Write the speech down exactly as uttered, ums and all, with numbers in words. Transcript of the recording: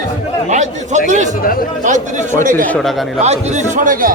পঁয়ত্রিশ, ছত্রিশ, পঁয়ত্রিশশো। পঁয়ত্রিশশো টাকা নিলাম। পঁয়ত্রিশশো টাকা।